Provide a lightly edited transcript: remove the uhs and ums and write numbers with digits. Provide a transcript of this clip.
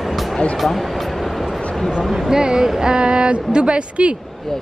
IJsbaan? Skibaan? Nee, Dubai Ski.